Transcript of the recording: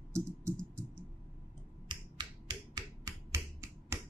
(no speech)